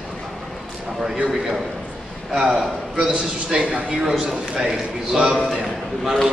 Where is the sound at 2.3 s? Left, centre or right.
Right.